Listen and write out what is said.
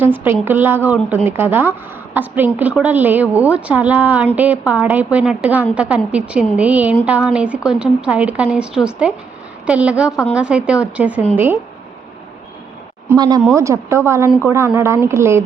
Sprinkle లాగా ఉంటుంది కదా, ఆ స్ప్రింకిల్ కూడా లేవు. చాలా అంటే పాడైపోయినట్టుగా అంతా కనిపించింది. ఏంటా అనేసి కొంచెం సైడ్కి అనేసి చూస్తే తెల్లగా ఫంగస్ అయితే వచ్చేసింది. మనము జెప్టో వాళ్ళని కూడా అనడానికి లేదు.